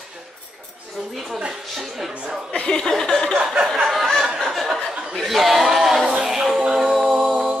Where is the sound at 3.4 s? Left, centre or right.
Centre.